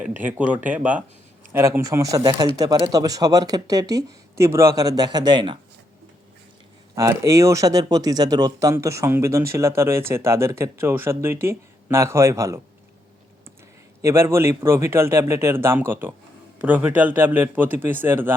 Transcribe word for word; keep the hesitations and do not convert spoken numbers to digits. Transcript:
ঢেকুর ওঠে বা এরকম সমস্যা দেখা দিতে পারে, তবে সবার ক্ষেত্রে এটি তীব্র আকারে দেখা দেয় না। আর এই ঔষধের প্রতি যাদের অত্যন্ত সংবেদনশীলতা রয়েছে তাদের ক্ষেত্রে ঔষধ দুইটি না খাওয়াই ভালো। এবার বলি প্রভিটল ট্যাবলেটের দাম কত। প্রভিটল ট্যাবলেট প্রতি পিসের দাম।